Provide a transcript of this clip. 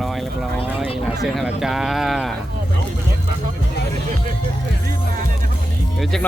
ร้อย เรียบร้อย อีหล่าเซ็นให้ละจ้า เดี๋ยวจักหน่อย